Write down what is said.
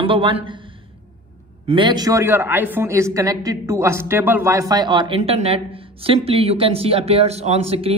Number one, make sure your iPhone is connected to a stable Wi-Fi or internet. Simply you can see appears on screen.